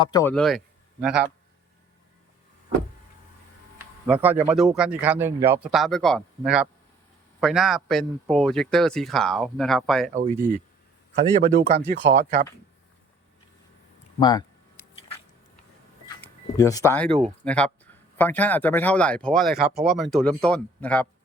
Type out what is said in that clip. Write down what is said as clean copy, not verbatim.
อบโจทย์เลยนะครับ แล้วก็เดี๋ยวมาดูกันอีกคันหนึ่งเดี๋ยวสตาร์ทไปก่อนนะครับ ไฟหน้าเป็นโปรเจคเตอร์สีขาวนะครับ ไฟ LED คราวนี้อย่ามาดูกันที่คอร์สครับ มา เดี๋ยวสตาร์ทให้ดูนะครับ ฟังก์ชันอาจจะไม่เท่าไหร่เพราะว่าอะไรครับ เพราะว่ามันเป็นตัวเริ่มต้นนะครับ